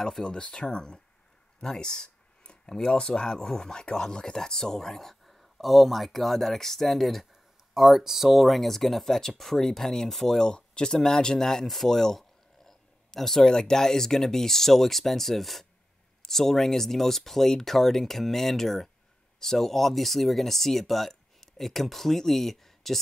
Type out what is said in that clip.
Battlefield this turn. Nice. And we also have, oh my god, look at that Sol Ring. Oh my god, that extended art Sol Ring is going to fetch a pretty penny in foil. Just imagine that in foil. I'm sorry, like that is going to be so expensive. Sol Ring is the most played card in Commander. So obviously we're going to see it, but it completely just